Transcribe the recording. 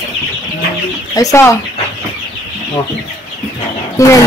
Ay, so. Oh. Tingnan.